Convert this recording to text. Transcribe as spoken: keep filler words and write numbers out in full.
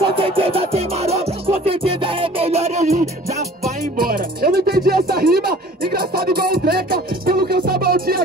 Com certeza tem marola, com certeza é melhor ele já vai embora. Eu não entendi essa rima, engraçado igual o Dreca. Pelo que eu saiba o dia.